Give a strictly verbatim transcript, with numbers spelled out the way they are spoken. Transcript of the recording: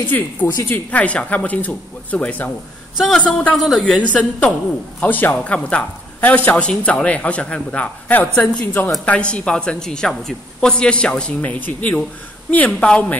菌、古细菌太小看不清楚，是微生物。真核生物当中的原生动物，好小看不到；还有小型藻类，好小看不到；还有真菌中的单细胞真菌、酵母菌，或是一些小型霉菌，例如面包霉。